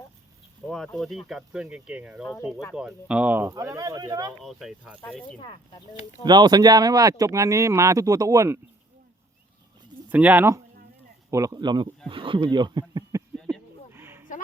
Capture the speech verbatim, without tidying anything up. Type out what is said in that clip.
เพราะว่าตัวที่กัดเพื่อนเก่งๆอ่ะเราผูกไว้ก่อน อ๋อ ผูกไว้แล้วก็เดี๋ยวเราเอาใส่ถาดไปให้กิน ตัดเลย เราสัญญาไหมว่าจบงานนี้หมาทุกตัวต้องอ้วน สัญญาเนาะโอ้เราเราไม่คุยคนเดียว